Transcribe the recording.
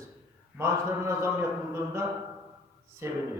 Maaşlarına zam yapıldığında seviniyor.